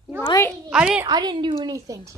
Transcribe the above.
What? I didn't do anything.